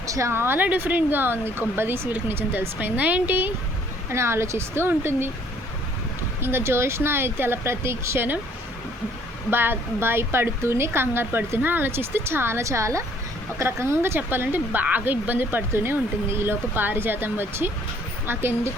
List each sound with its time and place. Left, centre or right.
0.1 s speech: right
4.1 s speech: right
6.4 s speech: right
9.5 s speech: right